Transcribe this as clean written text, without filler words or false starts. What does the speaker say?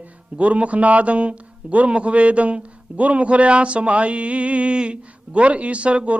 گرمکھ نادں گرمکھ ویدں گرمکھ ریا سمائی۔ گر ایسر گر۔